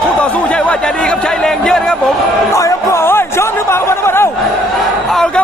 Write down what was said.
คู่ต่อสู้ใช่ว่าจะดีครับใช้แรงเยอะนะครับผมต่อยครับโอ้ยช็อตหรือเปล่าวันวันเอา เอาครับ